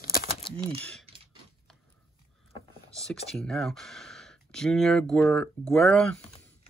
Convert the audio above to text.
Yeesh. 16 now. Junior Guerra.